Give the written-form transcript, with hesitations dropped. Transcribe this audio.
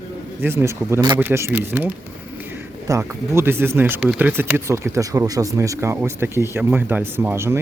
Зі знижкою буде, мабуть, теж візьму. Так, буде зі знижкою 30%, теж хороша знижка. Ось такий мигдаль смажений.